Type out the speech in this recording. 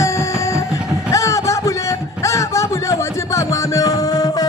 Ababule, ababule wɔji ba ŋwa mɛ oo.